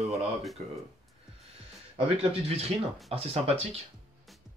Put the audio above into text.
Voilà, avec la petite vitrine, assez sympathique.